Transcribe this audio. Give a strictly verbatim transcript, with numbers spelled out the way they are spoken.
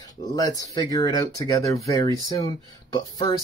Let's figure it out together very soon. But first,